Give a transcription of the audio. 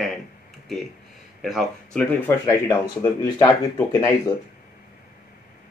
Okay, and how? So let me first write it down. So we'll start with tokenizer.